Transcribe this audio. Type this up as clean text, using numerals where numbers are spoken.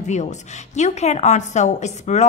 Views. You can also explore.